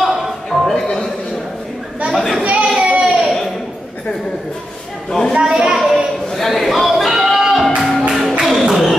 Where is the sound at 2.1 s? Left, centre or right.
Centre.